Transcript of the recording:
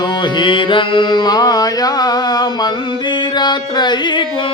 హిరణ్మాయా మందిర.